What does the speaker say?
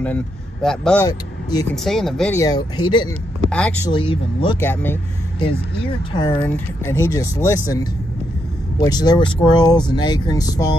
And that buck, you can see in the video, he didn't actually even look at me. His ear turned and he just listened, which there were squirrels and acorns falling.